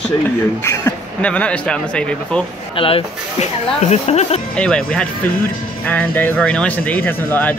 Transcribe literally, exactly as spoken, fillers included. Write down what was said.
See you. Never noticed that on the T V before. Hello. Hello. Anyway, we had food and uh, very nice indeed. Had some like.